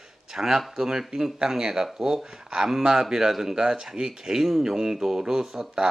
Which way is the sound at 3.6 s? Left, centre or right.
Right.